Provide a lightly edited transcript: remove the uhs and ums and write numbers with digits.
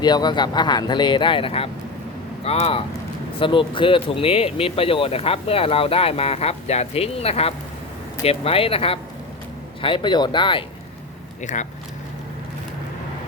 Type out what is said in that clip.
เดียวกันกับอาหารทะเลได้นะครับ ก็สรุปคือถุงนี้มีประโยชน์นะครับ เมื่อเราได้มาครับ อย่าทิ้งนะครับ เก็บไว้นะครับ ใช้ประโยชน์ได้ นี่ครับ